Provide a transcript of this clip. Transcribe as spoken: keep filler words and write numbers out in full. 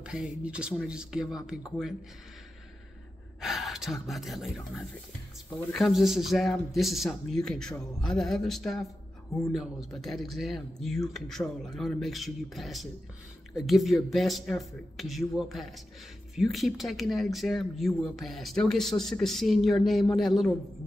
Pain. You just want to just give up and quit. I'll talk about that later on my videos. But when it comes to this exam, this is something you control. Other other stuff, who knows? But that exam, you control. I want to make sure you pass it. Give your best effort, because you will pass. If you keep taking that exam, you will pass. Don't get so sick of seeing your name on that little